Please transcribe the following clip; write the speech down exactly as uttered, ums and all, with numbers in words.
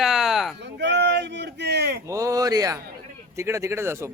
मंगल मूर्ती. मोरया. तिकडे तिकडे जा.